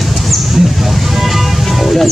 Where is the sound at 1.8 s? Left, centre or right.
Centre.